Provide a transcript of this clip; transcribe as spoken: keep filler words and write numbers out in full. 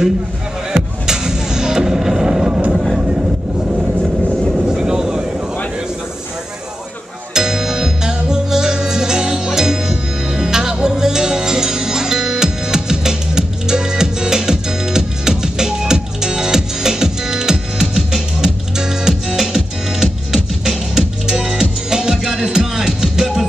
I will love you. I will love you. All I got is time.